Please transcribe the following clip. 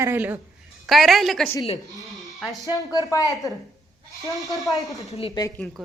राहिलं काय? राहिलं का शिल्लक? आणि शंकरपाळ्या तर शंकरपाळी कुठे ठेवली पॅकिंग करून?